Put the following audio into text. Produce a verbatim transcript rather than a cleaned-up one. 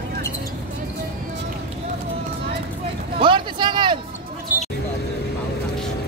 forty seconds.